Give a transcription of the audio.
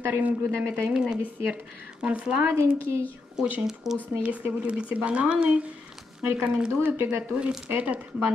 Вторым блюдом это именно десерт. Он сладенький, очень вкусный. Если вы любите бананы, рекомендую приготовить этот банан.